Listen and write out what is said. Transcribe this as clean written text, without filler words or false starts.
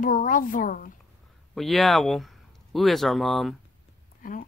Brother. Well, yeah, well, who is our mom? I don't.